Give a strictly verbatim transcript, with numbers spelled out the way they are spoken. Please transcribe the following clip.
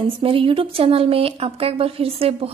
मेरे YouTube channel में आपका एक बार फिर से बहुत।